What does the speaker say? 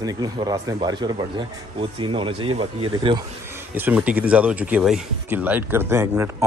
निकलूँ और रास्ते में बारिश और बढ़ जाए, वो सीन ना होना चाहिए। बाकी ये देख रहे हो इस पर मिट्टी कितनी ज़्यादा हो चुकी है भाई। कि लाइट करते हैं एक मिनट।